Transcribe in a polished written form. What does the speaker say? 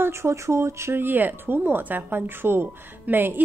搓出汁液涂抹在患处，每一。